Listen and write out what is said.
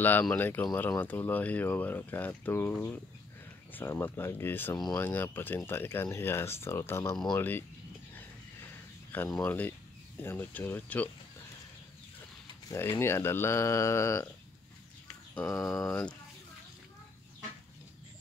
Assalamualaikum warahmatullahi wabarakatuh. Selamat pagi semuanya pecinta ikan hias, terutama moli. Ikan moli yang lucu-lucu. Nah, ini adalah